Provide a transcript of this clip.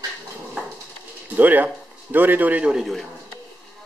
دوريا دوري دوري دوري دوري.